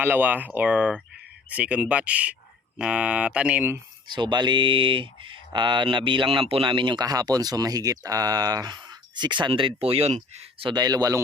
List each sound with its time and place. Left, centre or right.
0.0 s speech: right
4.1 s speech: right
7.0 s speech: right
10.8 s speech: right